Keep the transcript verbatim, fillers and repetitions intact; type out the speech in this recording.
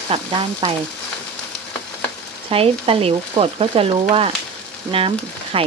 กลับด้านไป ใช้ตะหลิวกดก็จะรู้ว่า น้ำไข่